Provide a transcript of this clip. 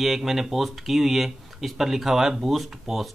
ये एक मैंने पोस्ट की हुई है, इस पर लिखा हुआ है बूस्ट पोस्ट।